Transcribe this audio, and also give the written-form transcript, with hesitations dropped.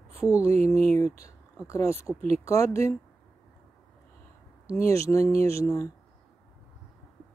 Фолы имеют окраску пликады, нежно-нежно.